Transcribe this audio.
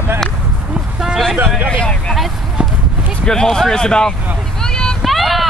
It's a good holster, Isabel.